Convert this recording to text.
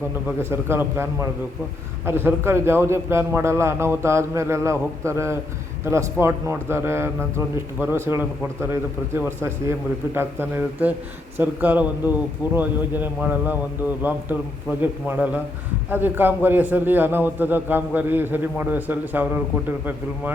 ಅನ್ನೋ ಬಗ್ಗೆ ಸರ್ಕಾರ ಪ್ಲ್ಯಾನ್ ಮಾಡಬೇಕು. ಆದರೆ ಸರ್ಕಾರ ಯಾವುದೇ ಪ್ಲ್ಯಾನ್ ಮಾಡೋಲ್ಲ. ಅನಾಹುತ ಆದಮೇಲೆಲ್ಲ ಹೋಗ್ತಾರೆ, ಎಲ್ಲ ಸ್ಪಾಟ್ ನೋಡ್ತಾರೆ, ನಂತರ ಒಂದಿಷ್ಟು ಭರವಸೆಗಳನ್ನು ಕೊಡ್ತಾರೆ. ಇದು ಪ್ರತಿ ವರ್ಷ ಸೇಮ್ ರಿಪೀಟ್ ಆಗ್ತಾನೆ ಇರುತ್ತೆ. ಸರ್ಕಾರ ಒಂದು ಪೂರ್ವ ಯೋಜನೆ ಮಾಡೋಲ್ಲ, ಒಂದು long term project ಮಾಡೋಲ್ಲ. ಅದೇ ಕಾಮಗಾರಿ ಹೆಸರಲ್ಲಿ, ಅನಾಹುತದ ಕಾಮಗಾರಿ ಸರಿ ಮಾಡುವ ಹೆಸರಲ್ಲಿ ಸಾವಿರಾರು ಕೋಟಿ ರೂಪಾಯಿ ಬಿಲ್ ಮಾಡಿ.